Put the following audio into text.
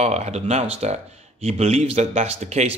Had announced that he believes that that's the case.